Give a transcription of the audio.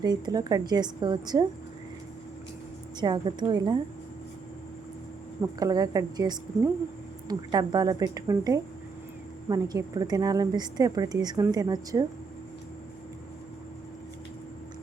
రీతిలో కట్ చేసుకోవచ్చు. చాకుతో ఇలా ముక్కలుగా కట్ చేసుకుని ఒక డబ్బాలో పెట్టుకుంటే మనకి ఎప్పుడు తినాలనిపిస్తే ఎప్పుడు తీసుకుని తినొచ్చు.